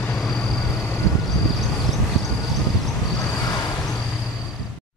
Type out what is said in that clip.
(no speech)